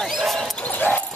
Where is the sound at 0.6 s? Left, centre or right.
Left.